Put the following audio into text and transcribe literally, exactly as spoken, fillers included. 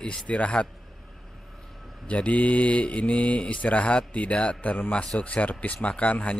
Istirahat. Jadi ini istirahat tidak termasuk servis makan, hanya.